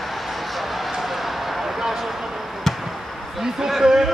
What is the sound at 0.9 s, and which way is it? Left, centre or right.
Basketball bounce, centre.